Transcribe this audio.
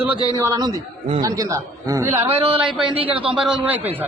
Join కావాలని ఉంది దాని కింద. వీళ్ళు 60 రోజులు అయిపోయింది, ఇక్కడ 90 రోజులు కూడా అయిపోయింది సార్.